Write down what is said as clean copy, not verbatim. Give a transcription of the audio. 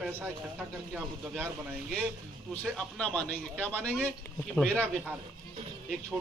पैसा इकट्ठा करके आप बुद्ध विहार बनाएंगे तो उसे अपना मानेंगे। क्या मानेंगे कि मेरा विहार है। एक छोटा।